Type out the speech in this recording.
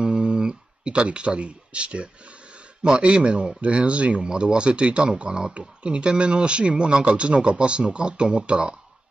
いたり来たりして、まあ、愛媛のディフェンス陣を惑わせていたのかなと。で、2点目のシーンもなんか打つのかパスのかと思ったら、